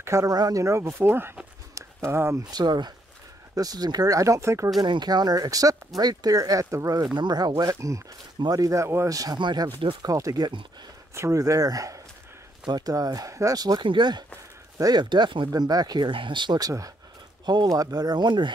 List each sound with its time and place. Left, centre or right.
0.0 s speech: right
0.9 s speech: right
2.5 s speech: right
4.7 s speech: right
7.2 s speech: right
9.4 s speech: right
10.0 s speech: right
11.1 s speech: right
13.6 s speech: right
14.8 s speech: right
16.5 s speech: right